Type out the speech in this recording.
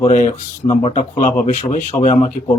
পরে নাম্বারটা খোলা পাবে সবাই, সবাই আমাকে কল।